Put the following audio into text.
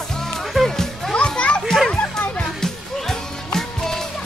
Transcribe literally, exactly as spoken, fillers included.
Oh, da ist ja auch noch einer.